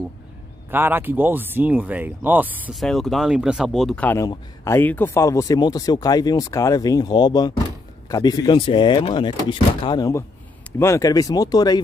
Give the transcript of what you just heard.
Caraca, igualzinho, velho. Nossa, cê é louco, dá uma lembrança boa do caramba. Aí o que eu falo, você monta seu carro e vem uns caras, vem, rouba. Acabei ficando... É, mano, é triste pra caramba. E, mano, eu quero ver esse motor aí.